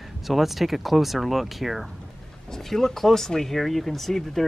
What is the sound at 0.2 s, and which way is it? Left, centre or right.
Speech, centre.